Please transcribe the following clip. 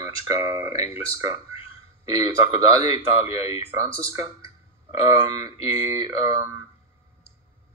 Njemačka, Engleska i tako dalje, Italija i Francuska. I